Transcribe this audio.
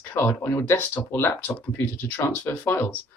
card on your desktop or laptop computer to transfer files.